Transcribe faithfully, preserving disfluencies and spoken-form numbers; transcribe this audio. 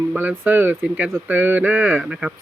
balancer ซีลแกนสเตอร์หน้านะครับ